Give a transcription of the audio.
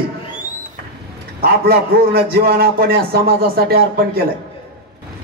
आपलं पूर्ण जीवन आपण या समाजासाठी अर्पण केलंय.